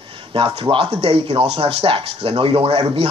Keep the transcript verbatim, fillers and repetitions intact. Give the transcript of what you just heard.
Now, throughout the day, you can also have snacks, 'cause I know you don't wanna ever be